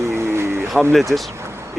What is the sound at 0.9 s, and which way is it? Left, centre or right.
Speech, centre.